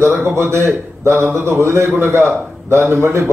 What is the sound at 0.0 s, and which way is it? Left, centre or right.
A man's voice, right.